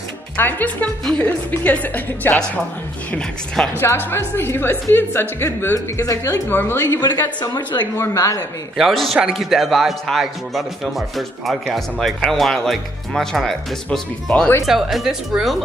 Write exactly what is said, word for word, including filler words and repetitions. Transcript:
I'm just confused because Josh, that's how I'm gonna do next time. Josh must, you must be in such a good mood because I feel like normally you would have got so much like more mad at me. Yeah, I was just trying to keep that vibes high because we're about to film our first podcast. I'm like, I don't want to like, I'm not trying to, this is supposed to be fun. Wait, so uh, this room